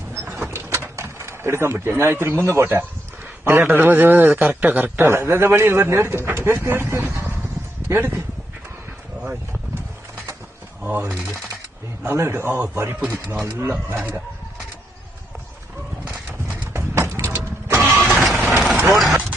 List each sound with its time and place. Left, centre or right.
0.1 s a sound: right
0.5 s a sound: right
2.0 s a man's voice: right
7.0 s vehicle: right
7.9 s speech: right
9.2 s a man's voice: right
12.0 s speech: right
16.7 s vehicle: right
18.0 s music: centre
18.9 s vehicle: centre